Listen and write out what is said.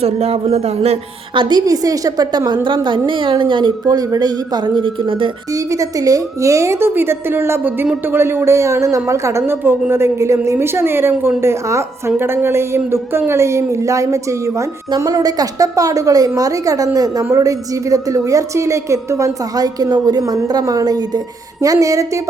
ചൊല്ലാവുന്നതാണ്. അതിവിശേഷപ്പെട്ട മന്ത്രം തന്നെയാണ് ഞാൻ ഇപ്പോൾ ഇവിടെ ഈ പറഞ്ഞിരിക്കുന്നത്. ജീവിതത്തിലെ ഏതു വിധത്തിലുള്ള ബുദ്ധിമുട്ടുകളിലൂടെയാണ് നമ്മൾ കടന്നു പോകുന്നതെങ്കിലും നിമിഷ നേരം കൊണ്ട് ആ സങ്കടങ്ങളെയും ദുഃഖങ്ങളെയും ഇല്ലായ്മ ചെയ്യുവാൻ, നമ്മളുടെ കഷ്ടപ്പാടുകളെ മറികടന്ന് നമ്മളുടെ ജീവിതത്തിൽ ഉയർച്ചയിലേക്ക് എത്തുവാൻ സഹായിക്കുന്ന ഒരു മന്ത്രമാണ് ഇത്. ഞാൻ നേരത്തെ